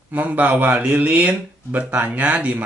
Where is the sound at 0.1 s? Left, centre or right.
Right.